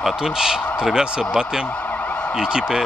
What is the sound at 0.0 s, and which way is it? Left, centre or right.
Speech, centre.